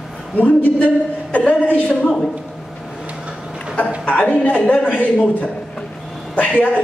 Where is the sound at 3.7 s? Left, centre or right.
Left.